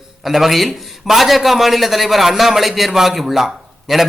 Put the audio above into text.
அந்த வகையில் பாஜக மாநில தலைவர் அண்ணாமலை தேர்வாகியுள்ளார். எனவே